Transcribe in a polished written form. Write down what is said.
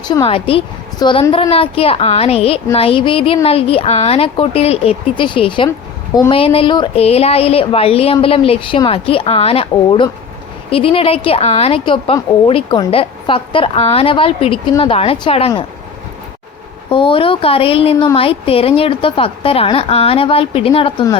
മാറ്റി സ്വതന്ത്രനാക്കിയ ആനയെ നൈവേദ്യം നൽകി ആനക്കൊട്ടിലിൽ എത്തിച്ച ശേഷം ഉമയനല്ലൂർ ഏലായിലെ വള്ളിയമ്പലം ലക്ഷ്യമാക്കി ആന ഓടും. ഇതിനിടയ്ക്ക് ആനയ്ക്കൊപ്പം ഓടിക്കൊണ്ട് ഭക്തർ ആനവാൽ പിടിക്കുന്നതാണ് ചടങ്ങ്. ഓരോ കരയിൽ നിന്നുമായി തെരഞ്ഞെടുത്ത ഭക്തരാണ് ആനവാൽ പിടി നടത്തുന്നത്.